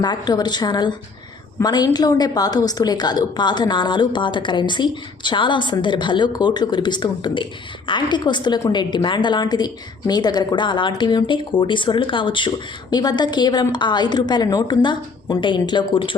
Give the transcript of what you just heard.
Back to our channel. మన ఇంట్లో ఉండే పాత వస్తువులే కాదు, పాత నాణాలు, పాత కరెన్సీ చాలా సందర్భాల్లో కోట్లు కురిపిస్తూ ఉంటుంది. యాంటిక్ వస్తువులకు ఉండే డిమాండ్ అలాంటిది. మీ దగ్గర కూడా అలాంటివి ఉంటే కోటీశ్వరులు కావచ్చు. మీ వద్ద కేవలం ఆ 5 రూపాయల నోటు ఉందా? ఉంటే ఇంట్లో కూర్చొని.